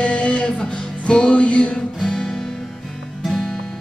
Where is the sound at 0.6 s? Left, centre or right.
Left.